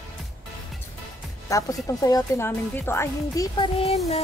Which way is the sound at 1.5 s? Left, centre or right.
Centre.